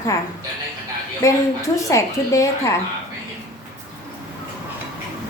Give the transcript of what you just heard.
ค่ะ เป็นชุดแสกชุดเดทค่ะ